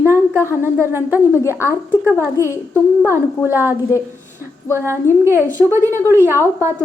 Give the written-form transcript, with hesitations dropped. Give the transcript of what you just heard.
ದಿನಾಂಕ 11ರ ನಂತರ ನಿಮಗೆ ಆರ್ಥಿಕವಾಗಿ ತುಂಬ ಅನುಕೂಲ ಆಗಿದೆ. ನಿಮಗೆ ಶುಭ ದಿನಗಳು ಯಾವ ಪಾತ್ರ.